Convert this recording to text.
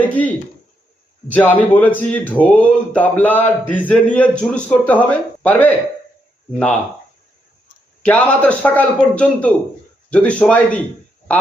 কি যে আমি বলেছি ঢোল তাবলা ডিজে নিয়ে জুলুস করতে হবে? পারবে না। কিয়ামতের সকাল পর্যন্ত যদি সময় দিই।